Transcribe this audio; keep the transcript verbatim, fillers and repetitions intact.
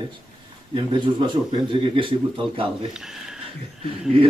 I amb ells us va sorprendre que hagués sigut alcalde. I